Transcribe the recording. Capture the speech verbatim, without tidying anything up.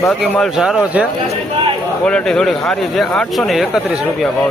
બાકી માલ સારો છે, ક્વોલિટી થોડીક સારી છે. આઠસો ને એકત્રીસ રૂપિયા ભાવ.